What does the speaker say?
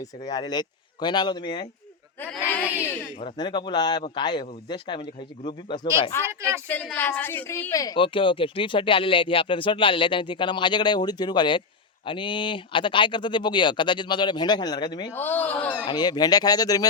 सगळे आलेले आहेत. खंय ना आलो तुम्ही? रत्नागिरी कपूल आहे, पण काय उद्देश काय, म्हणजे खायची ग्रुप बीप असलो काय? एक्सेल क्लासची ट्रिप आहे. ओके, ट्रिपसाठी आलेले आहेत. हे आपल्या रिसॉर्टला आलेले आहेत आणि ठिकाणा माझ्याकडे होडीत फिरू आले आहेत. आणि आता काय करतात ते बघूया. कदाचित माझ्याकडे भेंड्या खेळणार का तुम्ही? आणि हे भेंड्या खेळायच्या दरम्यान.